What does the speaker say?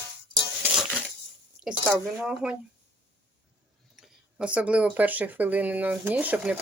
І ставлю на огонь. Особливо перші хвилини на огні, щоб не